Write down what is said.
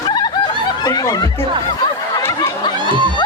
เป็นหม่อม